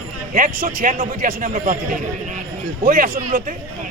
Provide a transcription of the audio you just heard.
196টি আসনে আমরা প্রার্থী দেই, ওই আসনগুলোতে।